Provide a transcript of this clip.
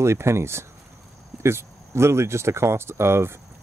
Pennies. It's literally just a cost of